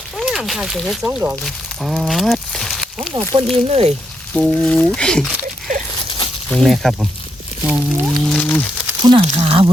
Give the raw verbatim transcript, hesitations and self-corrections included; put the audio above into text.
งามค่ะเฮ็ดสองดอกนี่ ปาด สองดอกปนอิ่มเลย ปู ตรงนี้ครับผม โอ้ คุณอาขา